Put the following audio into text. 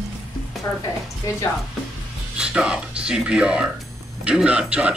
Perfect. Good job. Stop CPR. Do not touch.